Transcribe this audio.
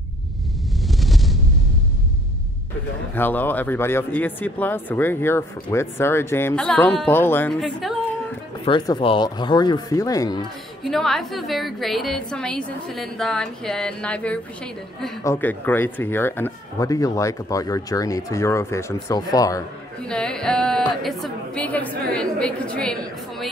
Hello everybody of ESC Plus. We're here with Sarah James from Poland. Hello. First of all, how are you feeling? You know, I feel very great. It's amazing feeling that I'm here and I very appreciate it. Okay, great to hear. And what do you like about your journey to Eurovision so far? You know, it's a big experience, big dream for me.